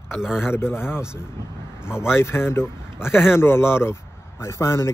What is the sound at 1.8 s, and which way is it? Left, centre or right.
Speech, left.